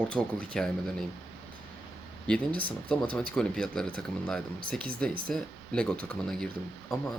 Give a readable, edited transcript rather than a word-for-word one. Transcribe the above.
Ortaokul hikayeme döneyim. 7. sınıfta matematik olimpiyatları takımındaydım. 8'de ise Lego takımına girdim. Ama